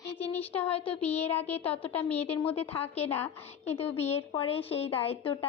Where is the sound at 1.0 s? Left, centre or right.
Centre.